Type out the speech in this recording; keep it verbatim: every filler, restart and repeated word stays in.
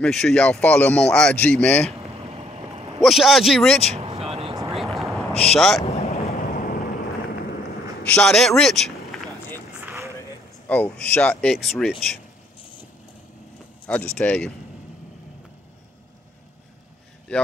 Make sure y'all follow him on I G, man. What's your I G, Rich? Shot X Rich. Shot. Shot at Rich? Shot X. X. Oh, Shot X Rich. I just tag him.